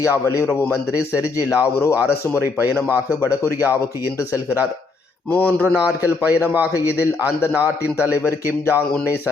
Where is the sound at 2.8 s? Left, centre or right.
Right.